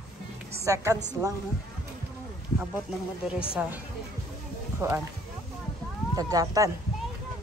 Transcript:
Seconds lang ha. Abot na mo diri sa kuan. Dagatan.